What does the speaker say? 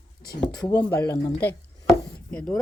지금 두 번 발랐는데.